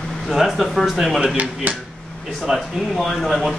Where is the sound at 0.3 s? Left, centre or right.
Centre.